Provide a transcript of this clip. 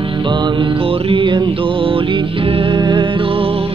Van corriendo ligero.